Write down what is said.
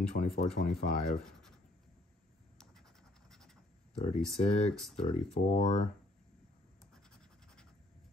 24, 25, 36, 34.